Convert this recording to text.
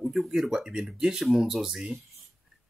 Ujye ubwirwa ibintu byinshi mu nzozi.